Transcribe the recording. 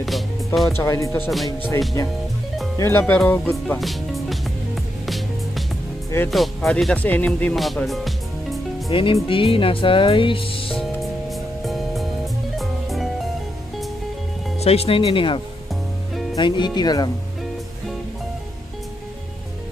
Ito, tsaka dito sa may side niya. Yun lang, pero good pa. Ito, Adidas NMD mga tol. NMD na size 9.5. 980 na lang.